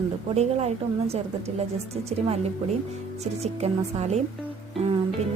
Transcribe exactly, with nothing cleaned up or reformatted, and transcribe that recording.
പൊടികളായിട്ടൊന്നും ചേർത്തിട്ടില്ല. ജസ്റ്റ് ഇച്ചിരി മല്ലിപ്പൊടിയും ഇച്ചിരി ചിക്കൻ മസാലയും പിന്നെ.